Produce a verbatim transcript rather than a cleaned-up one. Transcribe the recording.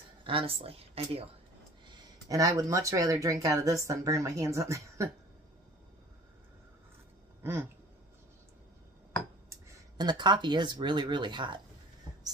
Honestly, I do. And I would much rather drink out of this than burn my hands on that. Mm. And the coffee is really, really hot.